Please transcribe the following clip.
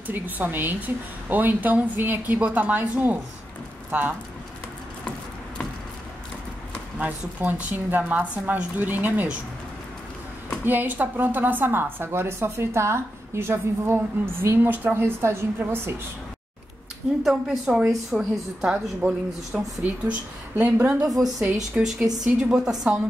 Trigo somente, ou então vim aqui botar mais um ovo, tá? Mas o pontinho da massa é mais durinha mesmo. E aí está pronta a nossa massa. Agora é só fritar e já vim mostrar o resultadinho pra vocês. Então, pessoal, esse foi o resultado, os bolinhos estão fritos. Lembrando a vocês que eu esqueci de botar sal no